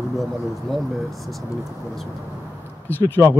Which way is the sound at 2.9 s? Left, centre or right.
Left.